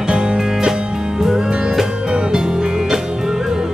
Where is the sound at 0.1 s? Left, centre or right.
Right.